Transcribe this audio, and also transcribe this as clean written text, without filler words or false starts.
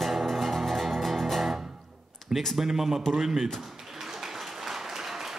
Nächstes Mal nehmen wir mal Brüllen mit.